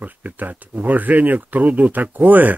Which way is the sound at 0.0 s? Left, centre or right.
Right.